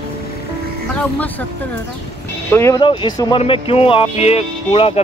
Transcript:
हमारा उम्र 70 हो रहा है। तो ये बताओ, इस उम्र में क्यों आप ये कूड़ा?